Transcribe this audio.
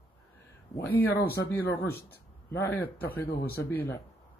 وإن يروا سبيل الرشد لا يتخذوه سبيلا.